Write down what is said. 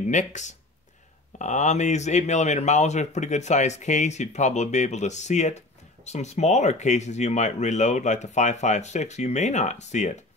Nicks. On these 8mm Mausers, pretty good sized case, you'd probably be able to see it. Some smaller cases you might reload, like the 5.56, you may not see it.